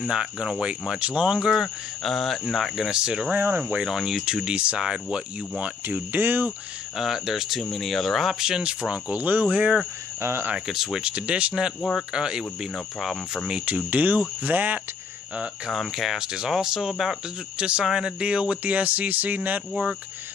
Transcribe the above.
Not going to wait much longer. Not going to sit around and wait on you to decide what you want to do. There's too many other options for Uncle Lou here. I could switch to Dish Network. It would be no problem for me to do that. Comcast is also about to sign a deal with the SEC Network.